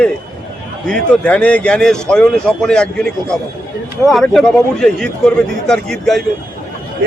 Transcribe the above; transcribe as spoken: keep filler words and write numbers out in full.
দিদি তো ধ্যানে জ্ঞানে শয়নে স্বপনে একজনই খোকাবাবু। খোকাবাবুর যে হিত করবে, দিদি তার গীত গাইবে।